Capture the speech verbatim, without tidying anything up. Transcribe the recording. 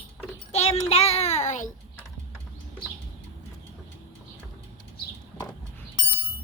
เต็มเลย